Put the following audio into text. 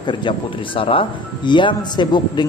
Kerja Puteri Sarah yang sibuk dengan